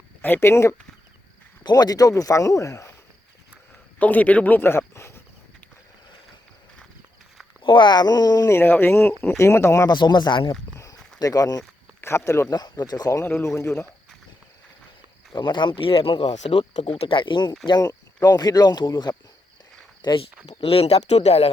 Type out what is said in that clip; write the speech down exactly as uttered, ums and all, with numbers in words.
ให้เป็นครับ ผมว่าจะโจกอยู่ฝั่งนู้นนะ ตรงที่เป็นรูปๆนะครับ เพราะว่ามันนี่นะครับ เองเองมันต้องมาผสมผสานครับ แต่ก่อนขับแต่รถเนาะรถเจ้าของเนาะรู้ๆกันอยู่เนาะ ก็มาทำปีแรกมันก็สะดุดตะกุกตะกักเองยังลองผิดลองถูกอยู่ครับ แต่เริ่มจับจุดได้แล้ว